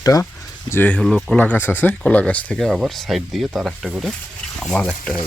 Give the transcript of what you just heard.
যে হলো কলা গাছ আছে, কলা গাছ থেকে আবার সাইড দিয়ে তার একটা করে আবার একটা।